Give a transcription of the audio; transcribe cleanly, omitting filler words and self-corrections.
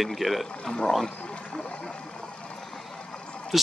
Didn't get it. I'm wrong.